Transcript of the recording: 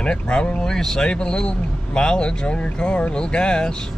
And it probably save a little mileage on your car, a little gas.